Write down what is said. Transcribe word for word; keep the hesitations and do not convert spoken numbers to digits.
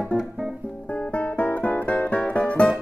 (no speech)